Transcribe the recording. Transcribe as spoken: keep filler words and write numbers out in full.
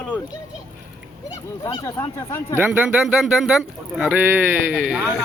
দেন দেন দেন দেন দেন দেন। আরে।